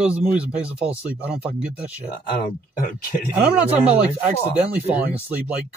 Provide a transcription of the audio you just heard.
Goes to the movies and pays to fall asleep. I don't fucking get that shit. I don't get it. And I'm not talking about like accidentally falling asleep, like.